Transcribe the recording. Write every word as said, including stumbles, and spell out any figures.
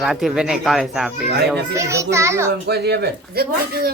રાથી બેને કાળે ચા પીવે એવું છે. જગુડી પીવું એમ કોઈ દી હવે. જગુડી પીવું.